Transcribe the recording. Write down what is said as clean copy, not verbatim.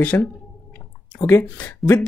Okay, with